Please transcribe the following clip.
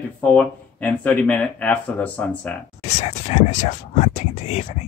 Before and 30 minutes after the sunset. Disadvantage of hunting in the evening.